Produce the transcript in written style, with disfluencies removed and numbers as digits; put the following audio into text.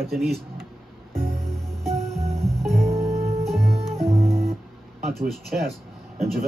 And he's onto his chest, and JaVale.